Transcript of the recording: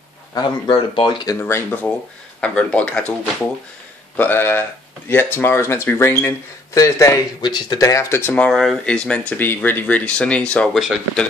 I haven't rode a bike in the rain before. I haven't rode a bike at all before. But yeah, tomorrow's meant to be raining. Thursday, which is the day after tomorrow, is meant to be really, really sunny. So I wish I'd done it.